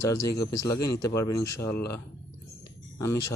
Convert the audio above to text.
যার যে পিস লাগে নিতে পারবেন ইনশাআল্লাহ। আমি।